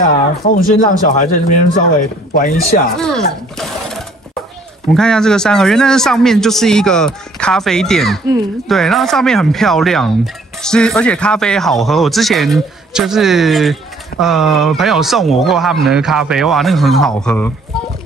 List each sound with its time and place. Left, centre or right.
0.0 s speech: left
3.0 s speech: centre